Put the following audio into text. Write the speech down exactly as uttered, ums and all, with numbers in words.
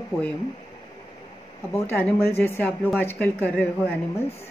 Poem about animals, जैसे आप लोग आजकल कर रहे हो एनिमल्स।